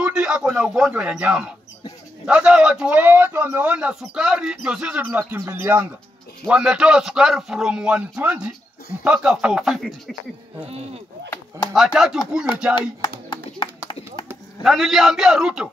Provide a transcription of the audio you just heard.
Sudi ako na ugonjwa ya nyama. Sasa watu wote wameona sukari ndio sisi tunakimbilianga. Wametoa sukari from 120 mpaka 450. Hataki kunywa chai. Na niliambia Ruto.